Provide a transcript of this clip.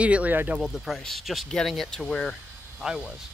Immediately I doubled the price, just getting it to where I was.